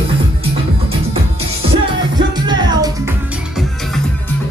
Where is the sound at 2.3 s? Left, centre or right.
Centre.